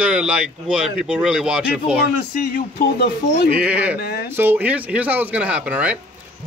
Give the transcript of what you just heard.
Are like what people really watching for. People want to see you pull the foil, man. So here's how it's gonna happen, all right?